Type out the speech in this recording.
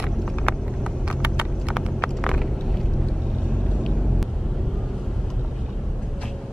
(no speech)